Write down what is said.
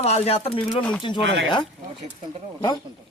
వాళ్ళు చేస్తారు, మిగిలిన నుంచి చూడండి. ఆ?